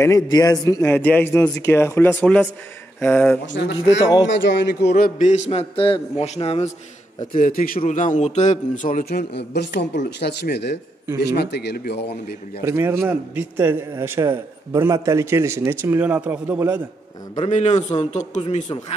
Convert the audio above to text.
Ya'ni diagnostika, xullas, Mashinani где-то hamma joyini ko'rib, 5 marta mashinamiz tekshiruvdan o'tib, misol uchun 1 so'm pul ishlatishmaydi. 5 marta kelib yog'ini bepul. Примерно bitta o'sha bir martalik kelishi necha million atrofida bo'ladi? 1 million so'm, 900 ming so'm.